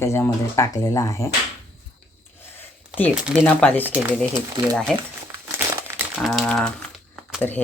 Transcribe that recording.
त्याच्यामध्ये टाकलेलं आहे. तीळ बिना पालिश केलेले हे तीळ आहेत. तर हे.